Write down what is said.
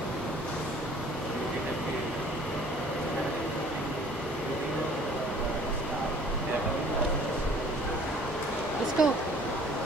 Let's go.